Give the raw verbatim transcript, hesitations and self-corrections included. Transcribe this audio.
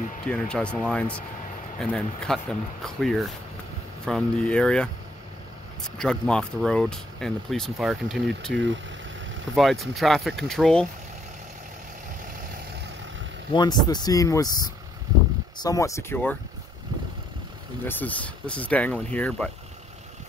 De-energize the lines and then cut them clear from the area, drug them off the road, and the police and fire continued to provide some traffic control. Once the scene was somewhat secure, and this is this is dangling here, but